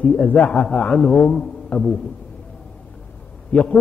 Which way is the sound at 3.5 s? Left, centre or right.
Left.